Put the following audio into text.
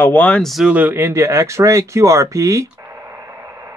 1 Zulu India X-ray, QRP.